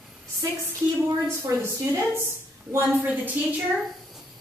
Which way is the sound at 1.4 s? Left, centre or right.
Right.